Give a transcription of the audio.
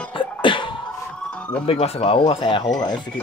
One big massive hole, that's air hole, that is to keep.